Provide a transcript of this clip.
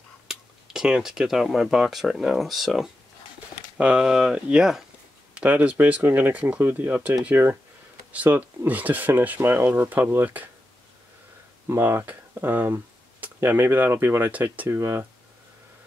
Can't get out my box right now, so yeah, that is basically going to conclude the update here. Still need to finish my Old Republic MOC. Yeah, maybe that'll be what I take to